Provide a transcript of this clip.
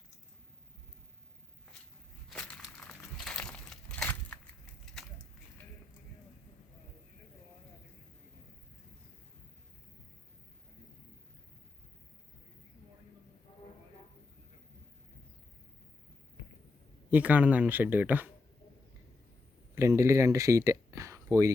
ഈ കാണുന്നതാണ് ഷെഡ് കേട്ടോ. ഫ്രണ്ടിൽ രണ്ട് ഷീറ്റ് പോയി.